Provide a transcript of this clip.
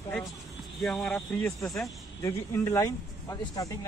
Next ये हमारा free space है जो कि इंड लाइन और स्टार्टिंग।